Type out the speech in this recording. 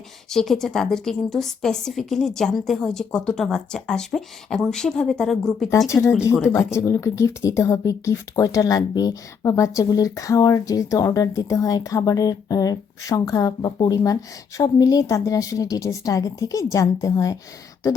সেক্ষেত্রে তাদেরকে কিন্তু স্পেসিফিক্যালি জানতে হয় যে কতটা বাচ্চা আসবে এবং সেভাবে তারা গ্রুপের তাছাড়া যেহেতু বাচ্চাগুলোকে গিফট দিতে হবে, গিফট কয়টা লাগবে বা বাচ্চাগুলির খাওয়ার যেহেতু অর্ডার দিতে হয়, খাবারের সংখ্যা বা পরিমাণ সব মিলিয়ে তাদের আসলে ডিটেলসটা আগে থেকে জানতে হয়। তো।